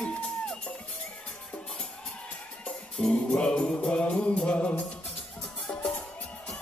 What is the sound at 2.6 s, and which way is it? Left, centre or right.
Music, left.